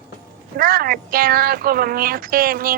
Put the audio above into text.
না, কেন আর করবো, আমি আজকে এমনি।